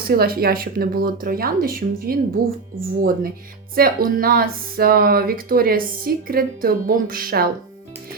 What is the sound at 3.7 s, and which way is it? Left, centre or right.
Speech, right.